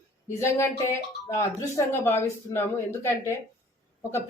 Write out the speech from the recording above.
నిజంగంటే అదృష్టంగా భావిస్తున్నాము. ఎందుకంటే ఒక